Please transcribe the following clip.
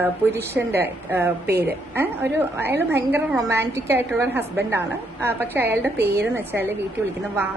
പുരുഷന്റെ പേര്, അയാൾ ഭയങ്കര റൊമാൻറ്റിക് ആയിട്ടുള്ള ഒരു ഹസ്ബൻഡാണ്. പക്ഷെ അയാളുടെ പേരെന്ന് വെച്ചാൽ വീട്ടിൽ വിളിക്കുന്ന.